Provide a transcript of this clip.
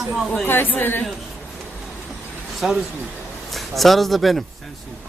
O Kayseri. Sarız mı? Sarız da benim. Sensin.